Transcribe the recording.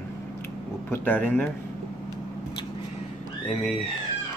We'll put that in there. Let me.